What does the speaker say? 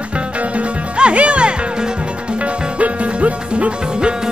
اهيوه.